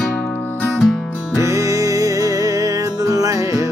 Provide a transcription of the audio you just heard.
In the land.